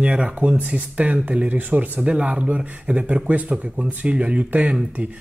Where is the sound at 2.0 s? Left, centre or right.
Right.